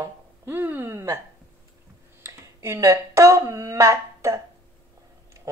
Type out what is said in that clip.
M. Une tomate.